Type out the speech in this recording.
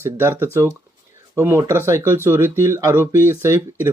सिद्धार्थ चौक व मोटारसायकल चोरीतील आरोपी सैफ.